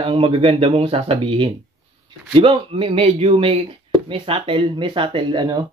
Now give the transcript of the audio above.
Ang magaganda mong sasabihin. Di ba medyo may subtle ano?